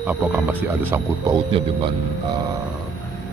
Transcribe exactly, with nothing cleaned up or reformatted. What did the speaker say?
Apakah masih ada sangkut pautnya dengan uh,